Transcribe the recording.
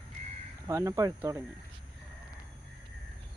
അവനെ പഴുത്ത് തുടങ്ങി.